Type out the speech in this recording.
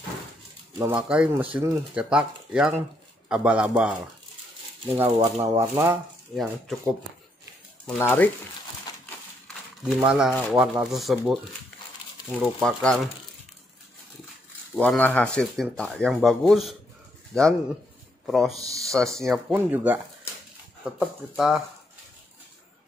memakai mesin cetak yang abal-abal dengan warna-warna yang cukup menarik, di mana warna tersebut merupakan warna hasil tinta yang bagus dan prosesnya pun juga tetap kita.